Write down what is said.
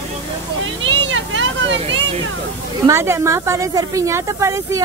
El niño, cuidado con el niño. Más parecer piñata parecía.